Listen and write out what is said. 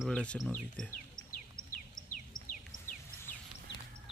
বেড়েছে নদীতে।